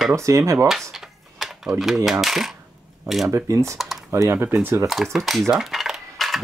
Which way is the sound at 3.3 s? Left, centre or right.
Right.